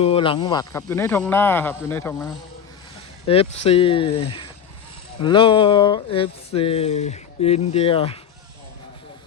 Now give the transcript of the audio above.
หลังวัดครับ อยู่ในทงหน้าครับ อยู่ในทงหน้า FC Hello FC อินเดีย.